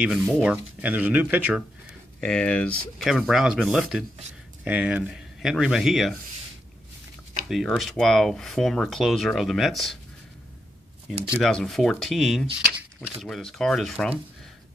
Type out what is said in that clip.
Even more. And there's a new pitcher as Kevin Brown has been lifted, and Jenrry Mejia, the erstwhile former closer of the Mets in 2014, which is where this card is from.